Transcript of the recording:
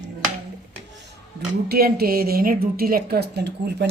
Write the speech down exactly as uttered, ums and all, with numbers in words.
Duty అంటే ఏదైనా duty లెక్క వస్తుంది, కూలి పని.